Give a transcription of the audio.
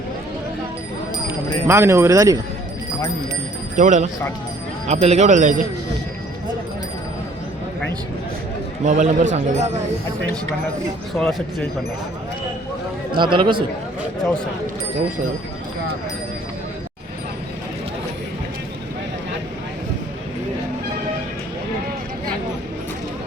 मागणी वगैरे झाली का? केवढ्याला? आपल्याला केवढ्याला जायचं? 80. मोबाईल नंबर सांगा बरं. 8850164750. दाताला कसं? 64. 64.